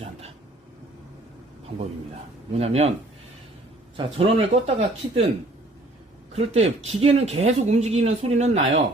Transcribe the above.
한다 방법입니다. 뭐냐면, 자, 전원을 껐다가 키든 그럴 때 기계는 계속 움직이는 소리는 나요.